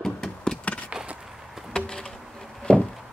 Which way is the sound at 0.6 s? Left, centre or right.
Left.